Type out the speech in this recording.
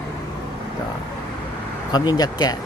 ก็ความจริงอยากแกะ